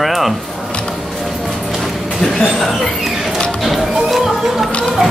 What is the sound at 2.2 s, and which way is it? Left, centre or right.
Speech, centre.